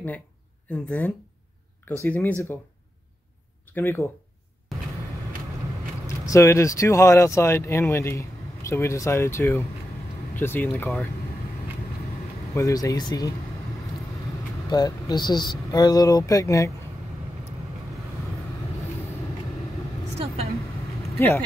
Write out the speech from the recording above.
And then go see the musical. It's going to be cool. So it is too hot outside and windy, so we decided to just eat in the car where there's AC. But this is our little picnic. Still fun. Yeah.